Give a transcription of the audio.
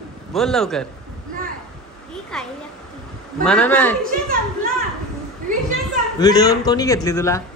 बोल लवकर. मला नाही. व्हिडिओ कोणी घेतली तुला?